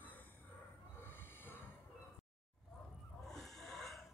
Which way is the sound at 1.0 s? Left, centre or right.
Left.